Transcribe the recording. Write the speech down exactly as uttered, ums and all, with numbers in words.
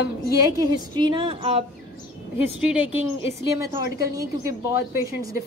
ये है कि हिस्ट्री ना, आप हिस्ट्री टेकिंग इसलिए मेथोडिकल नहीं है क्योंकि बहुत पेशेंट्स।